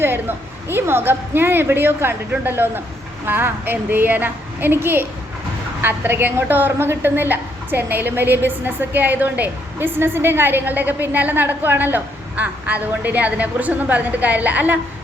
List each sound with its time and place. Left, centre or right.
0.0 s a woman's voice: right